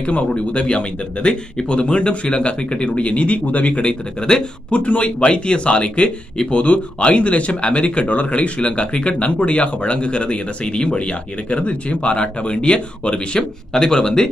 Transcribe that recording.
அவருடைய உதவி அமைந்திருந்தது. இப்போது மீண்டும் ஸ்ரீலங்கா கிரிக்கெட்டினுடைய நிதி உதவி கிடைத்திருக்கிறது. புற்றுநோய் வைத்தியசாலைக்கு இப்போது 5 லட்சம் அமெரிக்க டாலர்களை ஸ்ரீலங்கா கிரிக்கெட் நன்கொடையாக வழங்குகிறது என்ற செய்தியும் வெளியாகி இருக்கிறது. நிச்சயம் பாராட்ட வேண்டிய ஒரு விஷயம். அதே போல